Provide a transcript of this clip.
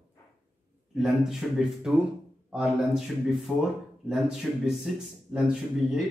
Length should be 2 or length should be 4, length should be 6, length should be 8.